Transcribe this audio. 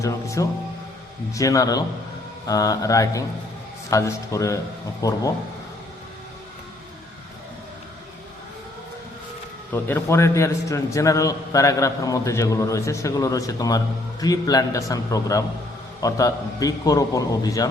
জন্য কিছু general writing suggest করব। তো এরপরে dear student, general প্যারাগ্রাফের মধ্যে যেগুলো রয়েছে সেগুলো রয়েছে তোমার tree plantation programme, অর্থাৎ বৃক্ষরোপণ অভিযান।